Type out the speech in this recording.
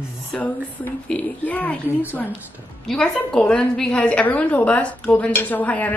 So sleepy. Yeah, he needs one. You guys have Goldens because everyone told us Goldens are so high energy.